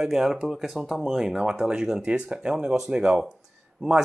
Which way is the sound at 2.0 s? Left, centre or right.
Right.